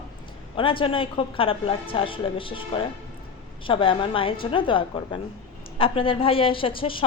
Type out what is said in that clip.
ওনার জন্যই খুব খারাপ লাগছে আসলে, বিশেষ করে। সবাই আমার মায়ের জন্য দোয়া করবেন। আপনাদের ভাইয়া এসেছে।